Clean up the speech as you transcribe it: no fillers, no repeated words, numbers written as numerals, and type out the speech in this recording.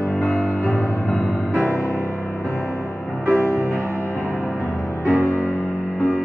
(no speech)